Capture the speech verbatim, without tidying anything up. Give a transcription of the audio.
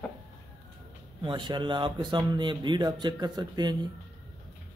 माशाल्लाह आपके सामने ब्रीड आप चेक कर सकते हैं जी।